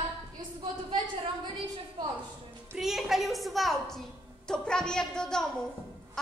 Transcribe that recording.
І у суботу вечером были вже в Польщы. Приіхали у Сувалкы. То праві як до дому.